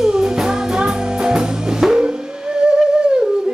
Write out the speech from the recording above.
(no speech)